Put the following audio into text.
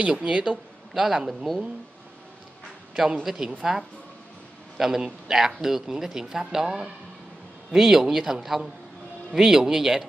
Dục như ý túc đó là mình muốn trong những cái thiện pháp và mình đạt được những cái thiện pháp đó, ví dụ như thần thông, ví dụ như giải.